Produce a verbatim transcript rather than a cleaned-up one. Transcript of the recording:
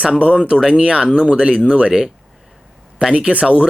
സംഭവം തുടങ്ങിയ അന്ന് മുതൽ ഇന്ന് വരെ തനിക്ക് സൗഹൃദ.